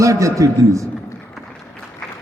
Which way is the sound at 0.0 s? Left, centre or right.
Right.